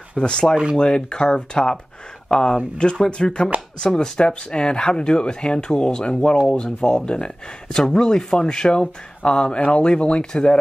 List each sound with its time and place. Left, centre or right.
0.2 s speech: left